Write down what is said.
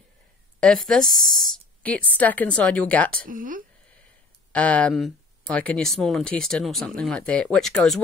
If this gets stuck inside your gut, like in your small intestine or something like that, which goes